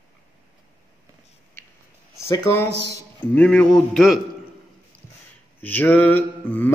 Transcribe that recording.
Séquence numéro 2. Je.